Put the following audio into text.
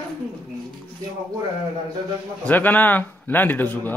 ځکه نه لاندې ډزو.